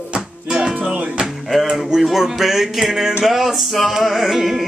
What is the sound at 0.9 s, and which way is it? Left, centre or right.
Music, right.